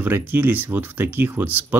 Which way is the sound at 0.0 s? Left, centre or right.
Right.